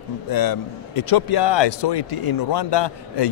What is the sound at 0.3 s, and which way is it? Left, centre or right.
A man's voice, left.